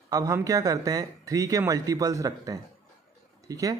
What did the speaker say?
अब हम क्या करते हैं, 3 के मल्टीपल्स रखते हैं, ठीक है।